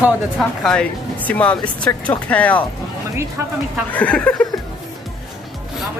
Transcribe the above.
Oh, the takay. Si Ma'am, stricto kayo. Mangita kami.